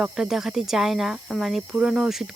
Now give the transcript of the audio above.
Doctor দেখাতে যায় না, মানে পুরনো ওষুধ।